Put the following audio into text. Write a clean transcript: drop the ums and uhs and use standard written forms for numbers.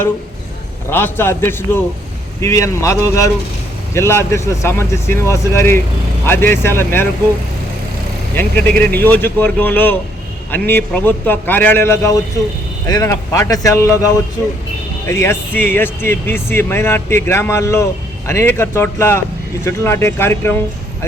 రాష్ట్ర అధ్యక్షులు పివిఎన్ మాధవ్ గారు, జిల్లా అధ్యక్షులు సామంచి శ్రీనివాస్ గారి ఆదేశాల మేరకు వెంకటగిరి నియోజకవర్గంలో అన్ని ప్రభుత్వ కార్యాలయాల్లో కావచ్చు, అదేవిధంగా పాఠశాలల్లో కావచ్చు, అది SC, ST, BC, minority గ్రామాల్లో అనేక చోట్ల ఈ చెట్లు నాటే కార్యక్రమం.